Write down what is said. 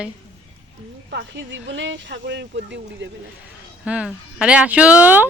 পাখি জীবনে সাগরের উপর দিয়ে উড়ে যাবে না। হ্যাঁ, আরে আসো।